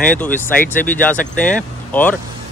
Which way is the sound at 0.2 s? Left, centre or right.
Centre.